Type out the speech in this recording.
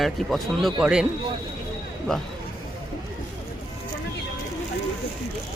আর কি পছন্দ করেন। বাহ।